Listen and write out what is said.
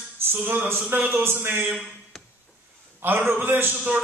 സുന്നഹദോസിനെയും അവരുടെ ഉപദേശത്തോട്.